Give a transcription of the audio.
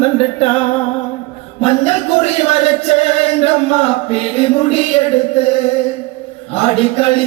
മഞ്ഞൾ കുറി വരച്ചേണ്ടമ്മ പീലി മുടിയെടുത്ത് ആടിക്കളി.